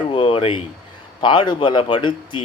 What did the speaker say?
வாழ்வோரை பாடுபல படுத்தி.